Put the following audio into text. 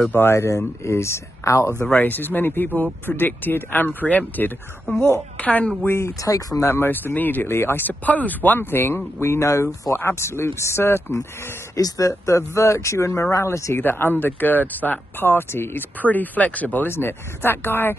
Biden is out of the race, as many people predicted and preempted. And what can we take from that most immediately? I suppose one thing we know for absolute certain is that the virtue and morality that undergirds that party is pretty flexible, isn't it? That guy